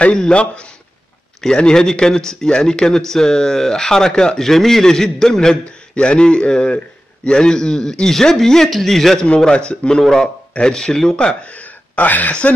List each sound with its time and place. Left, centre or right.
0.0 s a man's voice: centre